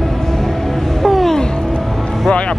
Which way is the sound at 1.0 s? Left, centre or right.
Centre.